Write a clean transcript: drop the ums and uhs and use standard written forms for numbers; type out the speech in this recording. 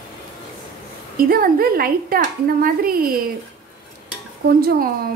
இதை வந்து லைட்டாக இந்த மாதிரி கொஞ்சம்.